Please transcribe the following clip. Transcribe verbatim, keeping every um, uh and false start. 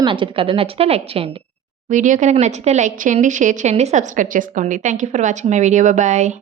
మంచిది కాదు. నచ్చితే లైక్ చేయండి. వీడియో కనుక నచ్చితే లైక్ చేయండి, షేర్ చేయండి, సబ్స్క్రైబ్ చేసుకోండి. Thank you for watching my video. Bye.